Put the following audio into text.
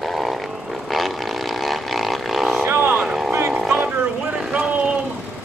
Sean Big Thunder Widdicomb.